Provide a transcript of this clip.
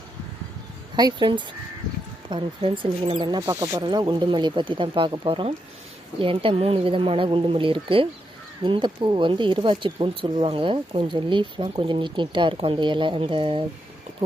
Hi friends, பாருங்கள் friends, இன்றைக்கி நம்ம என்ன பார்க்க போகிறோம்னா குண்டுமல்லி பற்றி தான் பார்க்க போகிறோம். என்கிட்ட 3 விதமான குண்டுமல்லி இருக்குது. இந்த பூ வந்து இருவாச்சி பூன்னு சொல்லுவாங்க. கொஞ்சம் லீஃப்லாம் கொஞ்சம் நீட் நீட்டாக இருக்கும் அந்த இலை, அந்த பூ.